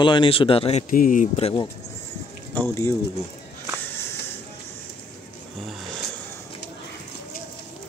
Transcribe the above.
Kalau ini sudah ready Brewog Audio.